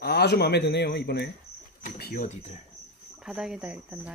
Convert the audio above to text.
아주 마음에 드네요, 이번에. 이 비어디들. 바닥에다 일단.